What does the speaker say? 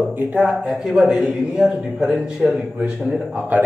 এটা একেবারে linear differential ইকুয়েশনের আকারে।